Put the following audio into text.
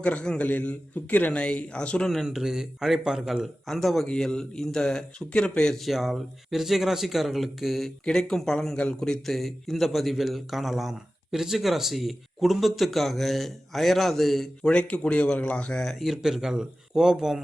கிரகங்களில் சுக்கிரனை அசுரன் என்று அழைப்பார்கள். அந்த வகையில் இந்த சுக்கிர பெயர்ச்சியால் விருச்சிக ராசிக்காரர்களுக்கு கிடைக்கும் பலன்கள் குறித்து இந்த பதிவில் காணலாம். விருச்சிக ராசி குடும்பத்துக்காக அயராது உழைக்கக்கூடியவர்களாக இருப்பீர்கள். கோபம்.